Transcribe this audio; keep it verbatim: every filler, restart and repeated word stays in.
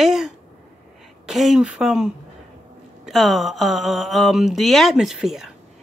Came from uh, uh, um, the atmosphere.